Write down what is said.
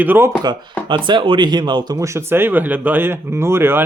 Підробка, а це оригінал, тому що цей виглядає ну реально.